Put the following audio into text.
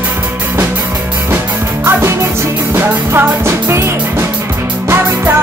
I've been cheap, hard to be. Every time.